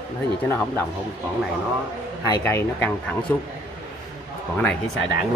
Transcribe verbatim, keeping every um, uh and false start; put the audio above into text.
Nó gì chứ nó không đồng không. Còn cái này nó hai cây nó căng thẳng xuống. Còn cái này thì xài đạn.